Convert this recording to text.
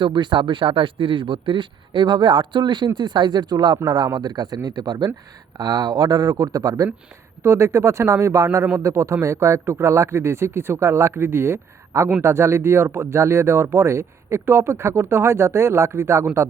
24, 26, 28, 30, 32 এইভাবে 48 ইঞ্চি সাইজের চুলা আপনারা আমাদের কাছে নিতে পারবেন, অর্ডারও করতে পারবেন। তো দেখতে পাচ্ছেন আমি বার্নারের মধ্যে প্রথমে কয়েক টুকরা লাকড়ি দিয়েছি। কিছু লাকড়ি দিয়ে আগুনটা জ্বালিয়ে দেওয়ার পরে একটু অপেক্ষা করতে হয় যাতে লাকড়িতে আগুনটা।